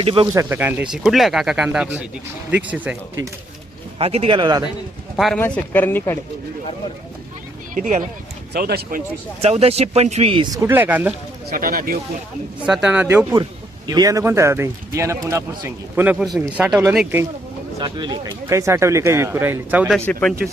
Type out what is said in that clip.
बघू शकता कांद्याची. कुठला आहे काका कांदा आपला? दीक्षित आहे. ठीक. हा किती गेला हो दादा? फार्मा शेतकऱ्यांनी कडे किती गेला? 1425. 1425. कुठला आहे कांदा? सटाणा देवपूर. सटाणा देवपूर. बियाणं कोणतं आहे दादा हे? बियाणं पुन्हा संगी. पुन्हा फुरसुंगी. साठवलं नाही का काही? साठवेले काही. काही साठवले, काही विकू राहिले. 1425.